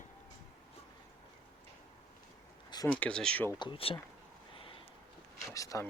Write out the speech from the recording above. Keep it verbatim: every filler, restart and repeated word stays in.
Сумки защелкуються. Ось там.